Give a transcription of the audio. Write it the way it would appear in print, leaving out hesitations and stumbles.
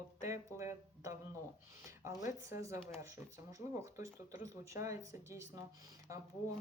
Тепле давно. Але це завершується. Можливо, хтось тут розлучається дійсно, або.